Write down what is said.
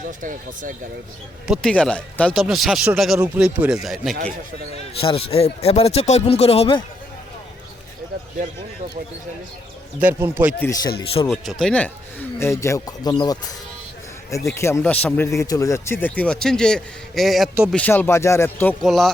10 টাকা খরচা এক গাড়ির পিছনে। প্রতি গাড়ায় তাহলে তো আপনার 700 টাকার উপরেই পড়ে যায় নাকি? এবারে হচ্ছে কয় পুন করে হবে? এটা 1.5 পন তো 35 40। 1.5 পুন 35 40 সর্বোচ্চ, তাই না? এই যাই হোক, ধন্যবাদ। দেখি আমরা সামনের দিকে চলে যাচ্ছি। দেখতে পাচ্ছেন যে এত বিশাল বাজার, এত কলা।